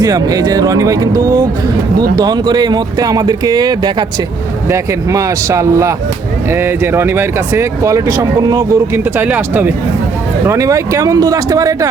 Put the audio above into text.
এই যে রনি ভাই কিন্তু দুধ দহন করে এই মুহূর্তে আমাদেরকে দেখাচ্ছে। দেখেন মাশাআল্লাহ, এই যে রনি ভাইয়ের কাছে কোয়ালিটি সম্পন্ন গরু কিনতে চাইলে আসতে হবে। রনি ভাই, কেমন দুধ আসতে পারে এটা?